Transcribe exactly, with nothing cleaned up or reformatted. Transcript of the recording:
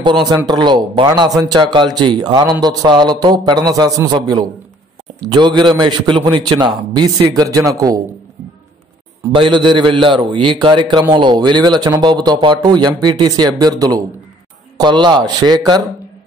పురం సెంటర్లో బాణాసంచా కాల్చి ఆనందోత్సాహాలతో పెడన శాసనసభ్యులు జోగి రమేష్ పిలుపునిచ్చిన బీసీ గర్జనకు బయలుదేరి వెళ్లారు. ఈ కార్యక్రమంలో వెలివెల చిన్నబాబుతో పాటు ఎంపీటీసీ అభ్యర్థులు కొల్లా శేఖర్.